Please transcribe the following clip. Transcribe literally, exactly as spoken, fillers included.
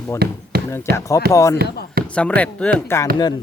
บนเนื่องจากขอพร สำเร็จเรื่องการเงิน